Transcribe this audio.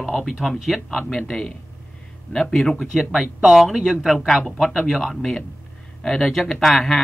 ល្អពីធម្មជាតិអត់មានទេណា។ ពីរុក្ខជាតិបៃតងនេះយើងត្រូវការបំផុត តែវាអត់មានហើយ។ ដល់អញ្ចឹងកត្តាអាហារ។